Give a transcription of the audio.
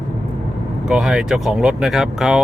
ก็ให้เจ้าของรถนะครับเขา